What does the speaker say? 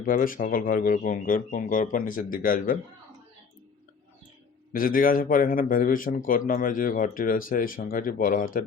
সঠিকভাবে সকল ঘরগুলো পূরণ করবেন। পূরণ করার পর নিচের দিকে আসবেন। নিচের দিকে আসার পর এখানে ভেরিফিকেশন কোড নামের যে ঘরটি রয়েছে, এই সংখ্যাটি বড় হাতের।